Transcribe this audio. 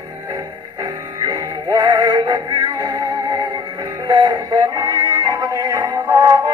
You while the few lonesome evenings.